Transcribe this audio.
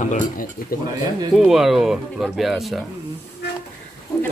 Itu. Waduh, luar biasa.